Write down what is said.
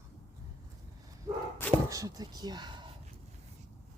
Так що таке.